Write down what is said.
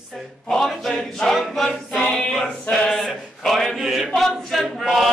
Povečer zavrti se, ko je bivši pod.